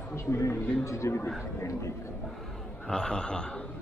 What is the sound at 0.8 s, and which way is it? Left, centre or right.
Speech, left.